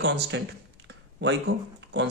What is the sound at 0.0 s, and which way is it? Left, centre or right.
Speech, right.